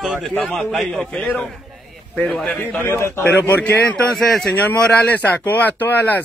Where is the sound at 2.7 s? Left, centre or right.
Left.